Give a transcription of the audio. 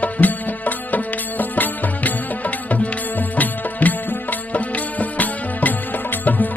(no speech)